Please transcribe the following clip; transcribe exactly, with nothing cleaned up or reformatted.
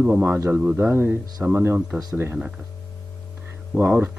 با معجل بودن ثمن آن تصریح نکرد. و عرف.